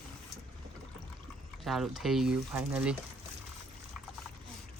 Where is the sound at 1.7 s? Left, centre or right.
Centre.